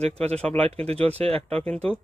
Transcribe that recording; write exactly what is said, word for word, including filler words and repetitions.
দেখতে পাচ্ছ সব লাইট কিন্তু জ্বলছে, একটাও কিন্তু।